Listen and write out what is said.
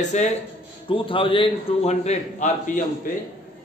जैसे 2200 RPM पे।